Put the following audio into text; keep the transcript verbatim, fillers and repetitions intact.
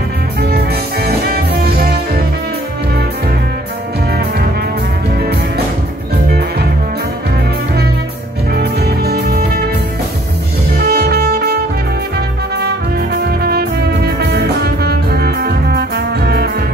(no speech)